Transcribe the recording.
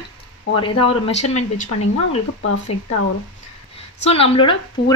ஒரு ஏதாவது ஒரு மெஷர்மெண்ட் வச்சு பண்ணிங்கன்னா உங்களுக்கு பர்ஃபெக்டாக வரும். ஸோ நம்மளோட பூரண.